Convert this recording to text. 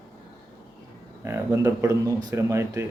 ബന്ധപ്പെടുന്നു സ്ഥിരമായിട്ട്.